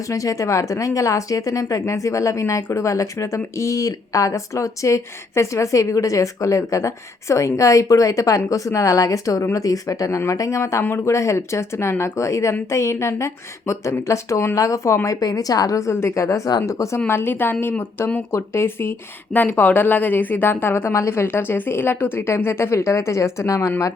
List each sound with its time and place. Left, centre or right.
0.1 s speech: left
17.1 s speech: left